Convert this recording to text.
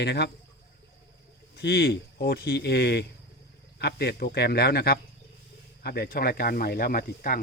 นะครับ ที่ OTA อัปเดตโปรแกรมแล้วนะครับ อัปเดตช่องรายการใหม่แล้วมาติดตั้ง